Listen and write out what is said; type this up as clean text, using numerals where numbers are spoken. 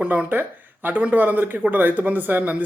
ఉంటే అటువంటి వారందరికీ కూడా రైతు బంధు సాయాన్ని.